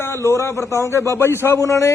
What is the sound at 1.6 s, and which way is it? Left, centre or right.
Speech, left.